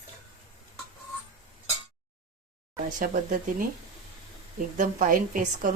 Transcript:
अशा पद्धतीने एकदम फाईन पेस्ट करून.